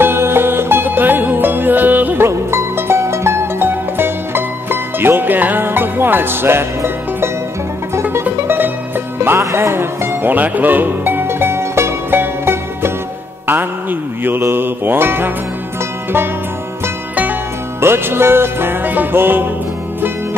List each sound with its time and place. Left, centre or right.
0.0 s music: right
2.2 s music: right
7.9 s music: right
9.4 s music: right
17.1 s music: right
17.7 s music: right